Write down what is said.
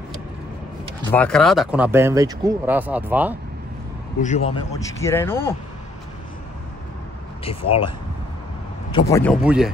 Dvakrát, ako na BMWčku, raz a dva. Už ju máme odškýrenú. Ty vole, čo pod ňou bude?